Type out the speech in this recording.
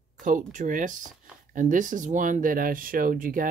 Coat dress. And this is one that I showed you guys.